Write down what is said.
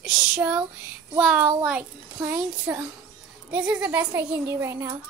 Show while like playing, so this is the best I can do right now.